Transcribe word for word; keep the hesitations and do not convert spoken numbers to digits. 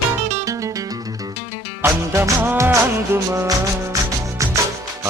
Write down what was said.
అందమా అందుమా.